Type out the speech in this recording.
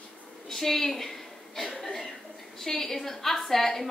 She is an asset in